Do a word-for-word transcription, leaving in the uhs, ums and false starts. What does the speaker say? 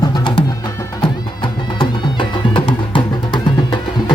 (no speech)